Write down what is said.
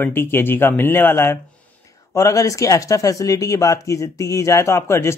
20 kg का मिलने वाला है। और अगर इसकी एक्स्ट्रा फैसिलिटी की बात की जाए तो आपको